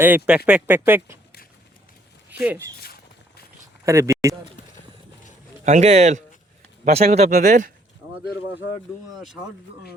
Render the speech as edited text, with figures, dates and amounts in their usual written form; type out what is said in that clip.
এই pack pack pack pack. শেষ। আরে আঙ্কেল, বাসা কোথায় আপনাদের? আমাদের বাসা 60।